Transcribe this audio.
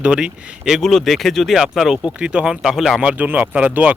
ধরি। এগুলো দেখে যদি আপনারা উপকৃত হন তাহলে আমার জন্য আপনারা দোয়া।